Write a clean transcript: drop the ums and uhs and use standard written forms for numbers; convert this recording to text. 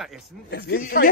Essen. Es gibt kein